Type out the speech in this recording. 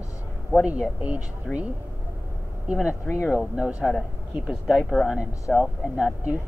What are you, age 3? Even a 3-year-old knows how to keep his diaper on himself and not do